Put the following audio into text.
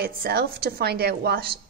Itself to find out what